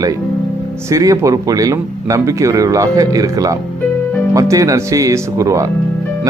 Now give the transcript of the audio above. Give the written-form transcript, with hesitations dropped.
சிறிய பொறுப்புகளிலும் நம்பிக்கையுரியவர்களாக இருக்கலாம். மத்தேயு நற்செய்தி இயேசு கூறுவார்.